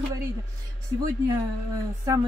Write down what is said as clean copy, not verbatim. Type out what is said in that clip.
Говорили. Сегодня самое